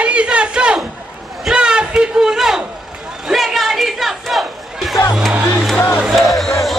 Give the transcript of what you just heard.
Legalização! Tráfico não! Legalização!